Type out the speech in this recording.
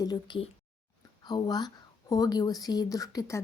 ಸಿಲುಕಿ. ಅವ್ವಾ ಹೋಗಿ ಒಸಿ ದೃಷ್ಟಿ.